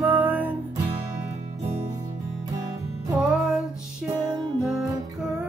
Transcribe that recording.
Mine, watching the girl.